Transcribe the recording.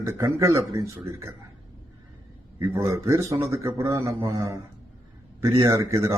கண்கள் அப்படின்னு சொல்லியிருக்காரு. இவ்வளவு பேர் சொன்னதுக்கு அப்புறம் நம்ம பெரியாருக்கு எதிராக.